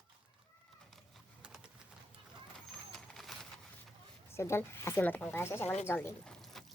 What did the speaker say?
So আজকের মতো করা শেষ, এখন আমি জল দিয়ে দিই।